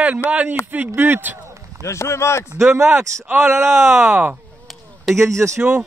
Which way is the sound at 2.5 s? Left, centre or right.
Right.